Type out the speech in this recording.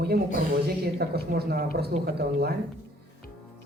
Моєму пролозі, який також можна прослухати онлайн.